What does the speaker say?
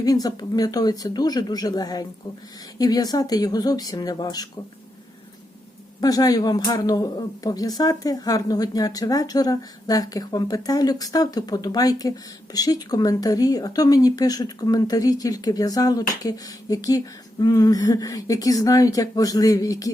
Він запам'ятовується дуже-дуже легенько і в'язати його зовсім не важко. Бажаю вам гарно пов'язати, гарного дня чи вечора, легких вам петельок, ставте вподобайки, пишіть коментарі, а то мені пишуть коментарі тільки в'язалочки, які знають, як важливі, які.